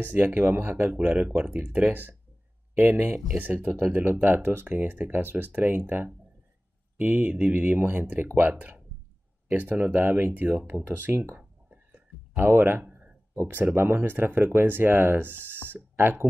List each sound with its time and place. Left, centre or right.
0.0 s speech: right
3.3 s speech: right
10.7 s speech: right